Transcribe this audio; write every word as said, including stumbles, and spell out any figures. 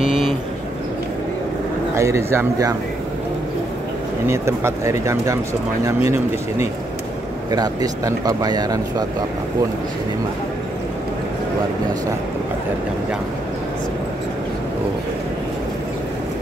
Ini air zam-zam. Ini tempat air zam-zam, semuanya minum di sini. Gratis tanpa bayaran suatu apapun di sini mah. Luar biasa tempat air zam-zam. Tuh.